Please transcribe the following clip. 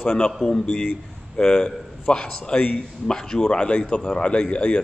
نقوم بفحص أي محجور عليه تظهر عليه أي.